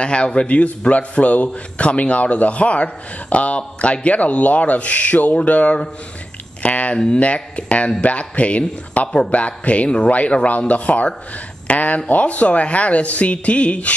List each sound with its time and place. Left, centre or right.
0.0 s a man's voice: left
6.6 s a sound: left
7.2 s a man's voice: left